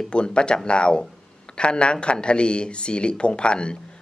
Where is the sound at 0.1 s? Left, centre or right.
Left.